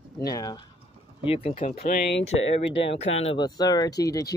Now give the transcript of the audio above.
Now, you can complain to every damn kind of authority that you